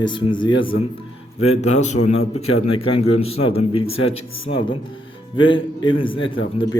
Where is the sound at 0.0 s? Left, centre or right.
Centre.